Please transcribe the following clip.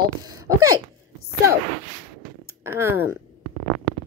Okay, so,